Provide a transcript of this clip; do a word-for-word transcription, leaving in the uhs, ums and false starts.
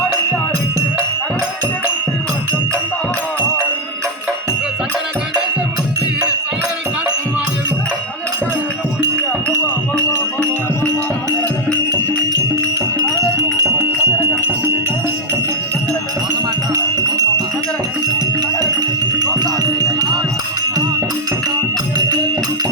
சங்கர கணேசமூர்த்தி சகலரை காக்கும் மாயன்.